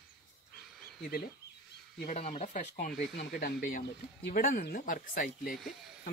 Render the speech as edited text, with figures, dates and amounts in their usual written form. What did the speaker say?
ഇതിൽ ഇവിടെ നമ്മുടെ ഫ്രഷ് കോൺക്രീറ്റ് നമുക്ക് ഡംപ് ചെയ്യാൻ പറ്റും. ഇവിടെ നിന്ന് വർക്ക് സൈറ്റിലേക്ക്.